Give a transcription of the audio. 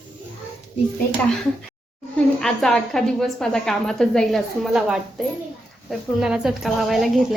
दिसतंय का? आजचा अख्खा दिवस माझा कामातच जाईल असं मला वाटतंय. तर पूर्णाला चटका लावायला घेतलं.